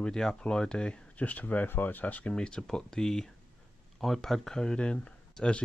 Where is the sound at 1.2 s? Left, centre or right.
Left.